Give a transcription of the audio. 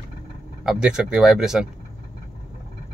आप देख सकते हैं वाइब्रेशन।